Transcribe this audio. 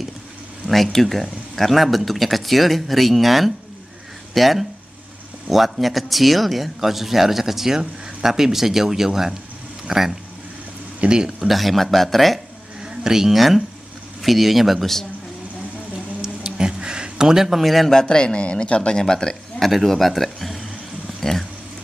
Naik juga karena bentuknya kecil ya, ringan, dan wattnya kecil ya, konsumsi arusnya kecil, tapi bisa jauh-jauhan. Keren. Jadi udah hemat baterai, ringan, videonya bagus ya. Kemudian pemilihan baterai nih, ini contohnya baterai, ada dua baterai ya.